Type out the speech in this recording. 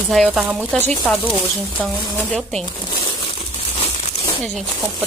Israel tava muito agitado hoje, então não deu tempo. A gente comprei.